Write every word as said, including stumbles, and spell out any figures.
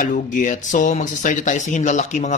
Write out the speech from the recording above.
Kalugit. So, magsastart tayo sa hinlalaki, mga